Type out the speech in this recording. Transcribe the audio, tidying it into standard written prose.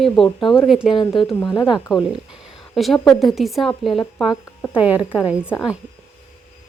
मी बोटावर घेतल्यानंतर तुम्हाला दाखवलेलं. अशा पद्धतीचा आपल्याला पाक तयार करायचा आहे.